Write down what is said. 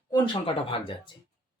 কোন সংখ্যাটা ভাগ যাচ্ছে।